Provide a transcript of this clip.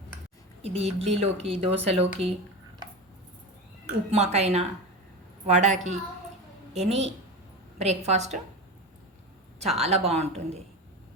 ఇది ఇడ్లీలోకి, దోశలోకి, ఉప్మాకైనా, వడాకి, any breakfast చాలా బాగుంటుంది.